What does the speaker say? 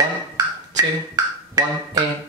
1, 2, 1 and.